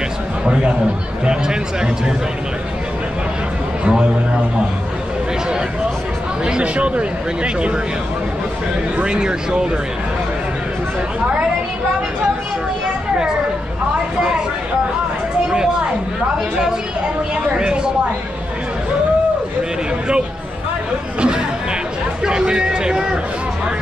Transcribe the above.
What do you got there? 10 seconds here, going to Mike. Roy winner on one. Bring the shoulder in. Bring your shoulder in. Bring your shoulder in. All right, I need Robbie Toby and Leander on deck, or to table one. Robbie Toby and Leander, table one. Ready, go. Matt, check in at the table.